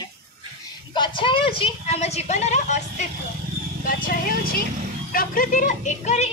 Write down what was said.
ଗଛ ହେଉଛି ଆମ ଜୀବନର ଅସ୍ତିତ୍ୱ। ଗଛ ହେଉଛି ପ୍ରକୃତିର ଏକରେ।